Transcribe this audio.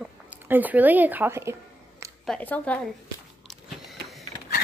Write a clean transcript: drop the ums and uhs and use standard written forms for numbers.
It's really good coffee, but it's all done.